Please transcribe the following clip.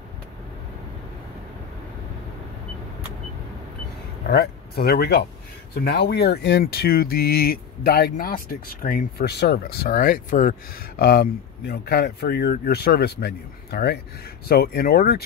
All right, so there we go. So now we are into the diagnostic screen for service, all right, for, you know, kind of for your service menu, all right. So in order